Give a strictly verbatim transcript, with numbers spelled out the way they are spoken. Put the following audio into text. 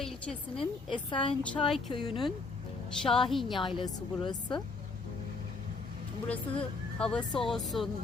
İlçesinin Esençay Köyü'nün Şahin Yaylası burası. Burası havası olsun,